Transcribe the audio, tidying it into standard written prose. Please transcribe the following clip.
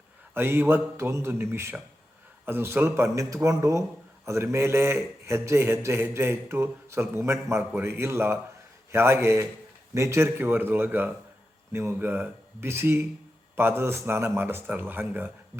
51 ನಿಮಿಷ ಅದನ್ನು ಸ್ವಲ್ಪ ನಿಂತ್ಕೊಂಡು ಅದ್ರ ಮೇಲೆ ಹೆಜ್ಜೆ ಹೆಜ್ಜೆ ಹೆಜ್ಜೆ ಇಟ್ಟು ಸ್ವಲ್ಪ ಮೂಮೆಂಟ್ ಮಾಡ್ಕೋರಿ. ಇಲ್ಲ ಹೇಗೆ ನೇಚರ್ ಕ್ಯೂರ್ದೊಳಗೆ ನಿಮಗೆ ಬಿಸಿ ಪಾದದ ಸ್ನಾನ ಮಾಡಿಸ್ತಾರಲ್ಲ, ಹಂಗೆ.